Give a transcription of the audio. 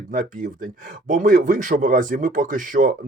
На південь. Бо ми в іншому разі ми поки що.